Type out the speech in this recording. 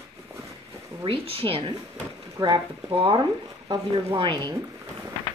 Reach in, grab the bottom of your lining.